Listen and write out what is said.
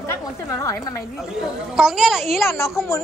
Các muốn xem nó hỏi em là mày đi. Có nghĩa là ý là nó không muốn.